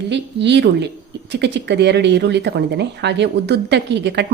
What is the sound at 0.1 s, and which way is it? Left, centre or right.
Speech, right.